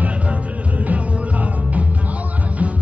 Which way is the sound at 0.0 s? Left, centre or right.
Right.